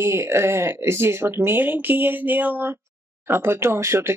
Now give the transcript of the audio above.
И здесь вот меленький я сделала, а потом все-таки.